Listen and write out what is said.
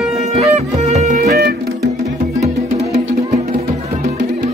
(no speech)